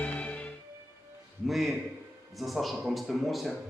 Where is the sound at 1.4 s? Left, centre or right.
Centre.